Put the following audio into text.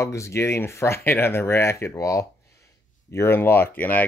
Getting fried on the Rackit, well, you're in luck. And I